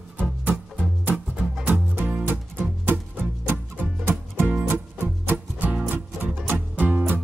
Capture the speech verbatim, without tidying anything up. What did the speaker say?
(no speech)